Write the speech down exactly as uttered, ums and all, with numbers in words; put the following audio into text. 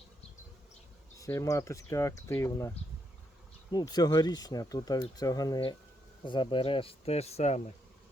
Ще й маточка активна. Ну, цьогорічня, тут від цього не забереш. Те ж саме.